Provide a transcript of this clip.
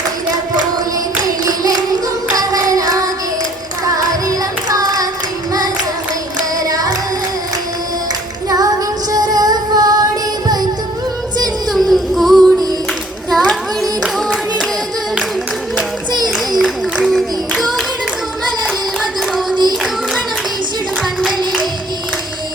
പോലെ തെളിലെങ്കും കഹനാകെ താരിളം ഫാത്തിമ ചമൈന്തരാവ്. രാവിൻ ശരഫോടെ ബൈത്തും ചെന്തും കൂടി രാക്കിളി തോഴികൾ ചുറ്റും ചെയ്ത് തൂകി. തൂകിടും തൂമലരിൽ മധുമോതി തൂമണം വീശിടും പന്തലിലേകി.